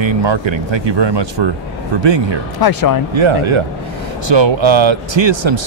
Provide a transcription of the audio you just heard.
Marketing. Thank you very much for being here. Hi, Sean. Yeah. So TSMC.